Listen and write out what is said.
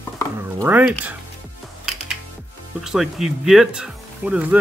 All right. Looks like you get, what is